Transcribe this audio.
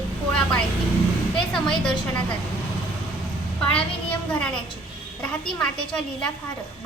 पोळा पाळते ते समयी दर्शना जाते. पाळावे नियम घराण्याचे, राहती मातेच्या लीला फार.